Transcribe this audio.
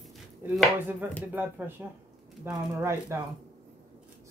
It lowers the blood pressure down, right down.